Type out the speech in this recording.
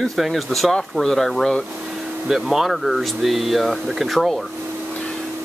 New thing is the software that I wrote that monitors the controller.